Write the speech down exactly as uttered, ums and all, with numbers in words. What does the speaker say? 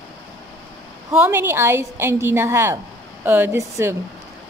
How many eyes antenna have? Uh, this um,